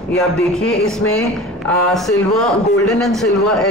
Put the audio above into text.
ये आप देखिए, इसमें silver, golden and silver.